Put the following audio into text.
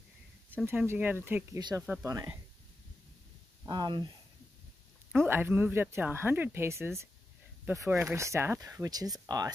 Sometimes you got to take yourself up on it. Oh, I've moved up to 100 paces before every stop, which is awesome.